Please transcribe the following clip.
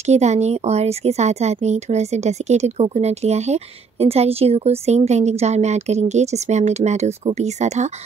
के दाने और इसके साथ साथ में ही थोड़ा सा डेसिकेटेड कोकोनट लिया है। इन सारी चीज़ों को same blending jar में ऐड करेंगे जिसमें हमने टमाटोज़ को पीसा था।